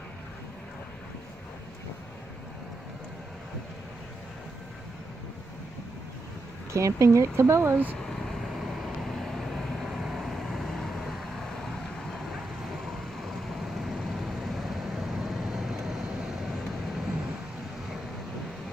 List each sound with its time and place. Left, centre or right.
6.7 s speech: right
8.0 s vehicle: centre
13.7 s vehicle: centre